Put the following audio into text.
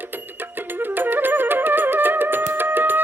(no speech)